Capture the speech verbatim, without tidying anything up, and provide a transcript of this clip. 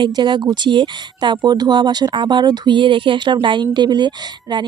এক জায়গায় গুছিয়ে তারপর ধোয়া বাসন আবারও ধুয়ে রেখে আসলাম ডাইনিং টেবিলে। ডাইনিং।